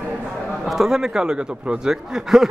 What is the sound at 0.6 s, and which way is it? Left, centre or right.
A woman's voice, centre.